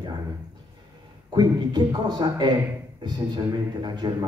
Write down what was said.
Quindi che cosa è essenzialmente la Germania?